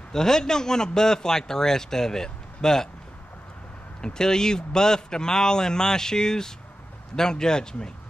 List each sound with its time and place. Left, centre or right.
0.1 s a man's voice: centre
4.0 s a man's voice: left